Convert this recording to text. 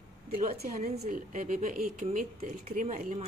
دلوقتي هننزل بباقي كمية الكريمة اللي معانا.